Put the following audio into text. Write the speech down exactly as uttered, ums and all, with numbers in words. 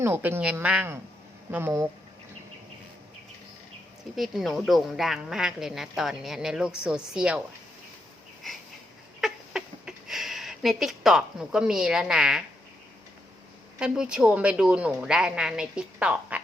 หนูเป็นไงมั่งมามุก ชีวิตหนูโด่งดังมากเลยนะตอนเนี้ยในโลกโซเชียลอะ ใน TikTok หนูก็มีแล้วนะ ท่านผู้ชมไปดูหนูได้นะใน TikTok อะ